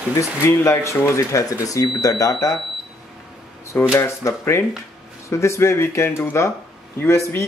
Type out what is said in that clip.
So this green light shows it has received the data. So that's the print. So this way we can do the USB.